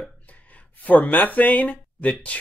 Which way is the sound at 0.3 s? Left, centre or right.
Left.